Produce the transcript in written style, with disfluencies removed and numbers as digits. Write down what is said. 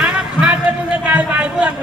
รำคาญไปมึงจะใจบายเบื้อง